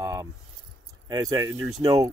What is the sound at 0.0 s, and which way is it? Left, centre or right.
Keys jangling, centre.